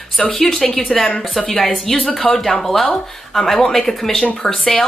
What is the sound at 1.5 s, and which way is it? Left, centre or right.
Speech, centre.